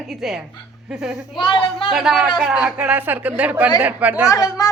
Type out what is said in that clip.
आहे. कडा कडा कडा सारखं धडपड धडपड धडपड.